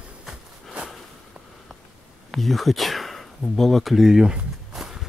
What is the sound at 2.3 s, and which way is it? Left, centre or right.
Speech, centre.